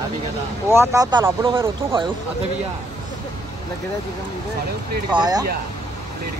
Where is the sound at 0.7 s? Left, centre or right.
Centre.